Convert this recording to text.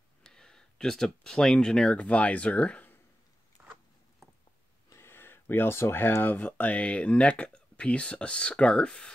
Just a plain generic visor. We also have a neck piece, a scarf.